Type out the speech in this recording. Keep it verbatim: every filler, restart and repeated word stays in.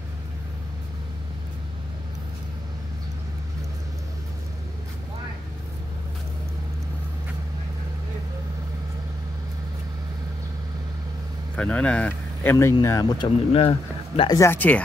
Phải nói là em Ninh là một trong những đại gia trẻ.